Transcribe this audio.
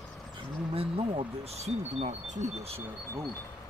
Promenadsugna Tyresöbor.